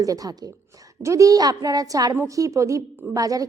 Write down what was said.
থাকে। যদি আপনারা চারমুখী প্রদীপ বাজারে।